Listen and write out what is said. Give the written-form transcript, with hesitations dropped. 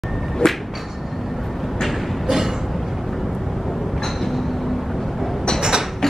(no speech)